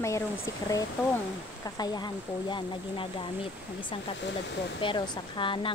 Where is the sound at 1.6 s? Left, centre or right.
Centre.